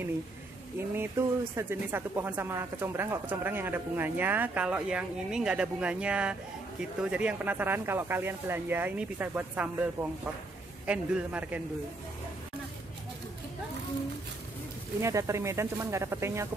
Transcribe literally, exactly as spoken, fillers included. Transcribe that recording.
Ini ini tuh sejenis satu pohon sama kecombrang. Kalau kecombrang yang ada bunganya, kalau yang ini nggak ada bunganya gitu. Jadi yang penasaran kalau kalian belanja ini bisa buat sambal bongkok endul markendul. Ini ada teri Medan, cuman nggak ada petenya. Aku.